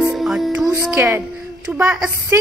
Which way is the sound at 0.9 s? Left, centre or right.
Right.